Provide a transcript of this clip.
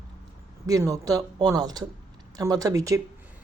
1.16. Ama tabii ki.